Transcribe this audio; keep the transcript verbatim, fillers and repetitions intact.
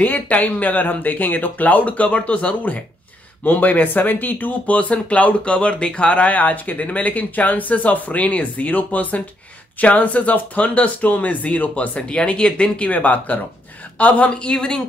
Day time में अगर हम देखेंगे तो क्लाउड कवर तो जरूर है, मुंबई में बहत्तर percent cloud cover दिखा रहा है आज के दिन में, लेकिन chances of rain is zero percent, chances of thunderstorm is zero percent, यानी कि ये दिन की मैं बात कर रहा हूं। अब हम इवनिंग।